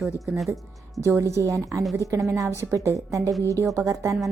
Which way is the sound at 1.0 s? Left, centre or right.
Right.